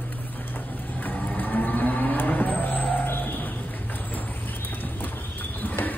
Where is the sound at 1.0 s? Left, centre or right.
Left.